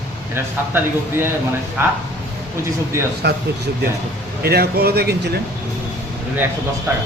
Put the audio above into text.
এটা 7 তারিখ অবধি, মানে 7/25 অবধি আছে। 7/25 অব্দি আসলো। এটা কত দিয়ে কিনছিলেন? এটা হলো 110 টাকা।